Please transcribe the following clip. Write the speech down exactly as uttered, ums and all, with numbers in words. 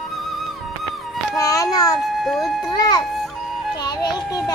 Fan of the dress. Carol.